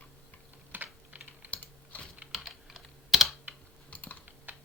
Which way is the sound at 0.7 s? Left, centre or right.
Right.